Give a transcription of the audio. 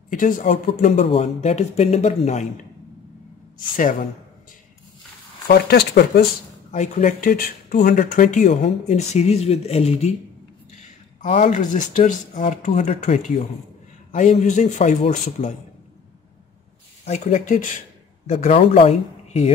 It is output number 1, that is pin number 9, 7. For test purpose, I connected 220 ohm in series with LED. All resistors are 220 ohm. I am using 5 volt supply. I connected the ground line here.